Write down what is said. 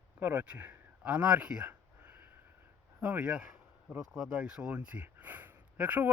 Коротше, анархія. Ну, я розкладаю солонці. Якщо у